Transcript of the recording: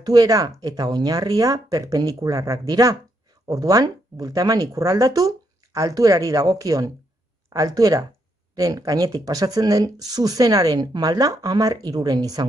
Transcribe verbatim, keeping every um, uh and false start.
Altuera eta oinarria perpendikularrak dira. Orduan, buelta eman ikurra aldatu, altuerari dagokion altueraren gainetik pasatzen den zuzenaren malda hamar hiruren izango.